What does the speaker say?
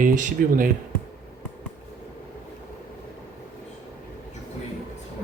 12분의 1. 6분의 1.